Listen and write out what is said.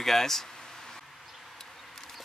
Guys.